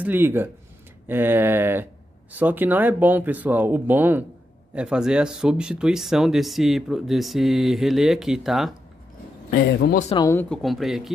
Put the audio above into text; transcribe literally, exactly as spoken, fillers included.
Desliga. É... Só que não é bom, pessoal. O bom é fazer a substituição desse, desse relé aqui, tá? É, vou mostrar um que eu comprei aqui.